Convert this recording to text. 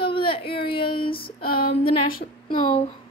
Over the areas, the national.